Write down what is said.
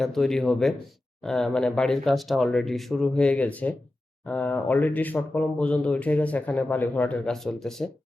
তৈরি হবে। মানে বাড়ির কাজটা অলরেডি শুরু হয়ে গেছে। অলরেডি শর্ট কলম পর্যন্ত উঠে গেছে, এখানে বালি ভরাটের কাজ চলতেছে।